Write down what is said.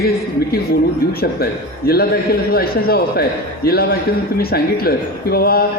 Meeting बोलवून घेऊ शकताय. जिल्हा बँकेला सुद्धा अशाच अवस्था आहे. जिल्हा बँकेतून तुम्ही सांगितलं की बाबा.